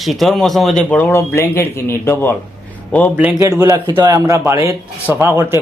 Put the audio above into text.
শীতর মৌসুমো যে বড় বড় ব্ল্যাঙ্কেট কিনি ডবল, অউ ব্ল্যাঙ্কেটগুলা কিতা অয় আমরা বাড়িত সফা করতে।